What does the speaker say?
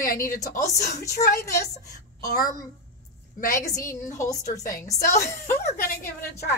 I needed to also try this arm magazine holster thing. So we're gonna give it a try.